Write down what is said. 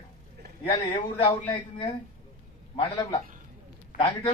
ఇవాళ ఏ ఊరు ఆ ఊర్లో అవుతుంది కానీ మండలంలో.